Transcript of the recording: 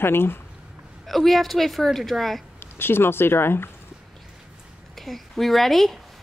Honey. We have to wait for her to dry. She's mostly dry. Okay. We ready?